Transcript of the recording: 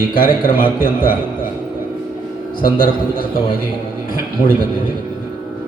ಈ ಕಾರ್ಯಕ್ರಮ ಅತ್ಯಂತ ಸಂದರ್ಭೋಚಿತವಾಗಿ ಮೂಡಿಬಂದಿದೆ.